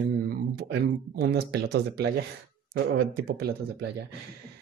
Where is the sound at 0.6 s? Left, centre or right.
Right.